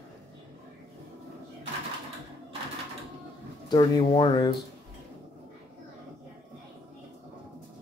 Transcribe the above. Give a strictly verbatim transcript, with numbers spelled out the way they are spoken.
thirty-one is.